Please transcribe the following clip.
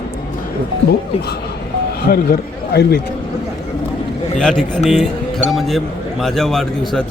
भाऊ, हर घर आयुर्वेद. या ठिकाणी खरं म्हणजे माझ्या वाढदिवसाचं.